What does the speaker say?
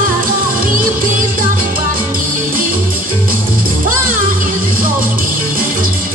Don't need peace, tell me what I need. Why is it so sweet?